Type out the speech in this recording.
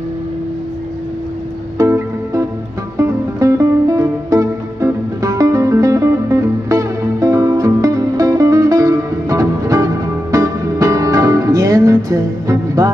Niente.